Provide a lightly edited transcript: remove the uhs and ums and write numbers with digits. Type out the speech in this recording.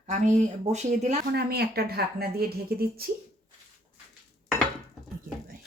আমি বসিয়ে দিলাম। এখন আমি একটা ঢাকনা দিয়ে ঢেকে দিচ্ছি।